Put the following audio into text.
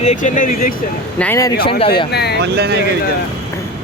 Rejection नाही, rejection. नाही नाही, रिक्षा जाऊया. ऑनलाईन आहे का विचार?